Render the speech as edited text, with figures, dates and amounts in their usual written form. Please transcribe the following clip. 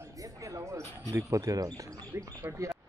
Digpatia road.